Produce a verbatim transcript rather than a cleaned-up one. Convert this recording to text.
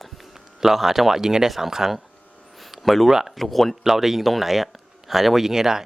เราหาจังหวะยิงให้ได้สามครั้ง ไม่รู้ละทุกคนเราจะยิงตรงไหนอะหาจังหวะยิงให้ได้